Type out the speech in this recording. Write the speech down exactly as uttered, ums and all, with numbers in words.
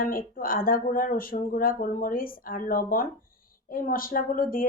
একটু আদা গুঁড়া, রসুন গুঁড়া, গোলমরিচ আর লবণ। এই মশলাগুলো দিয়ে।